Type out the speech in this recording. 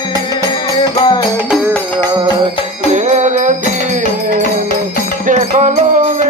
मेरे दिल देखो।